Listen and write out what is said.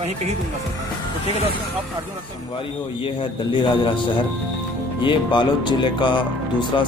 वहीं पे ही दूंगा सर। तो ठीक है दोस्तों, अब अर्जुन संगवारी हो, ये है दल्लीराजहरा शहर। ये बालोद जिले का दूसरा